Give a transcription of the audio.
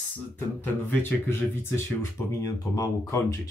Ten wyciek żywicy się już powinien pomału kończyć.